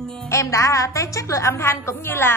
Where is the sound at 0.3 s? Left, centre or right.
Left.